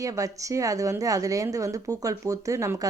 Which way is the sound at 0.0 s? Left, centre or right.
Right.